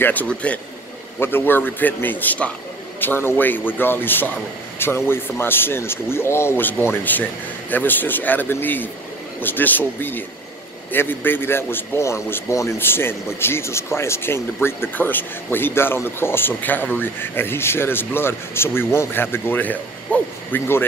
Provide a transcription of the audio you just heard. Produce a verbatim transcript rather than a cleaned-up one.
Got to repent. What the word repent means, stop. Turn away with godly sorrow. Turn away from my sins, because we all was born in sin. Ever since Adam and Eve was disobedient, every baby that was born was born in sin. But Jesus Christ came to break the curse when he died on the cross of Calvary and he shed his blood so we won't have to go to hell. Whoa. We can go to